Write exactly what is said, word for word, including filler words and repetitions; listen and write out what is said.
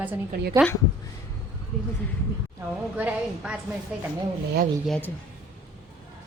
પાછા નીકળીએ કા. હું ઘરે આવીને પાંચ મિનિટ થઈ ત્યાં મેહુલ આવી ગયા છો.